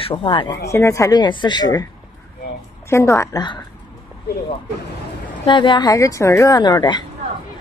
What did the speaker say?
说话的，现在才6:40，天短了，外边还是挺热闹的。